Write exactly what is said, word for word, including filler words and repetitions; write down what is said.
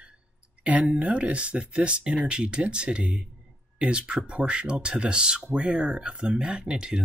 And notice that this energy density is proportional to the square of the magnitude.